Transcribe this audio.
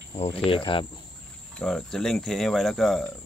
โอเคครับ ก็จะเร่งเทให้ไวแล้วก็